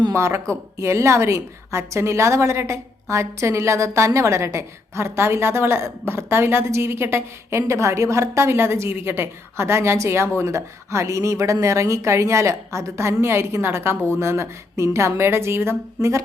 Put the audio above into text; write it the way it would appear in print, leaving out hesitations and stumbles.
മറക്കും എല്ലാവരെയും. അച്ഛനില്ലാതെ വളരട്ടെ, അച്ഛനില്ലാതെ തന്നെ വളരട്ടെ, ഭർത്താവില്ലാതെ ജീവിക്കട്ടെ, എന്റെ ഭാര്യ ഭർത്താവില്ലാതെ ജീവിക്കട്ടെ. അതാ ഞാൻ ചെയ്യാൻ പോകുന്നത്. അലീന ഇവിടെ നിന്ന് ഇറങ്ങിക്കഴിഞ്ഞാൽ അത് തന്നെയായിരിക്കും നടക്കാൻ പോകുന്നതെന്ന്. നിന്റെ അമ്മയുടെ ജീവിതം.